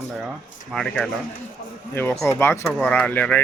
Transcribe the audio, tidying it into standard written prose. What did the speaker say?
ఉన్నాయో మామిడికాయలు. ఈ ఒక్కో బాక్స్ ఒక్కో రేట్.